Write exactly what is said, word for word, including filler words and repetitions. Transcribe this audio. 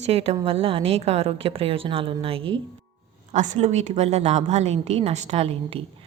చేయటం వల్ల అనేక ఆరోగ్య ప్రయోజనాలు ఉన్నాయి. అసలు వీటి వల్ల లాభాలేంటి, నష్టాలేంటి?